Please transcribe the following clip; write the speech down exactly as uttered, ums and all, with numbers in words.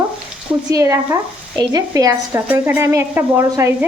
কুচিয়ে রাখা এই যে পেঁয়াজটা। তো এখানে আমি একটা বড় সাইজে।